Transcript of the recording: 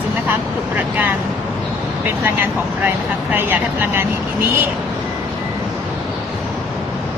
นะคะทุกประการ เป็นพลังงานของใครนะคะ ใครอยากให้พลังงานนี้